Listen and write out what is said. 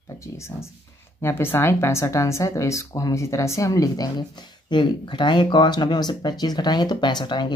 25 अंश। यहाँ पे साइन 65 अंश है तो इसको हम इसी तरह से हम लिख देंगे। ये घटाएंगे कॉस 90 में से 25 घटाएंगे तो 65 आएंगे।